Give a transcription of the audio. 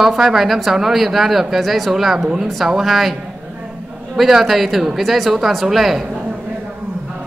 File 756 nó hiện ra được cái dãy số là 462. Bây giờ thầy thử cái dãy số toàn số lẻ.